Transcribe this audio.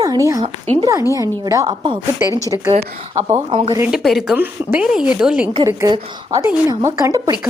இந்திராணி அண்ணியோட அப்பாவுக்கு தெரிஞ்சிருக்கு. அப்போ அவங்க ரெண்டு பேருக்கும் வேற ஏதோ லிங்க் இருக்கு, அதையும் நாம கண்டுபிடிக்கணும்.